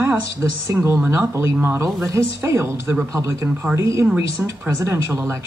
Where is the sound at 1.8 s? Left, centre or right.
Right.